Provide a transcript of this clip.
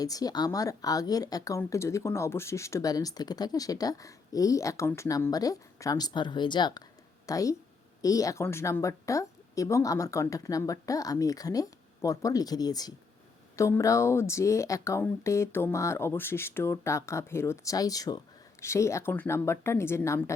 চাইছি আমার আগের অ্যাকাউন্টে যদি কোনো অবশিষ্ট ব্যালেন্স থেকে থাকে, সেটা এই অ্যাকাউন্ট নাম্বারে ট্রান্সফার হয়ে যাক। তাই এই অ্যাকাউন্ট নাম্বারটা এবং আমার কন্ট্যাক্ট নাম্বারটা আমি এখানে পরপর লিখে দিয়েছি। তোমরাও যে অ্যাকাউন্টে তোমার অবশিষ্ট টাকা ফেরত চাইছো, সেই অ্যাকাউন্ট নাম্বারটা, নিজের নামটা।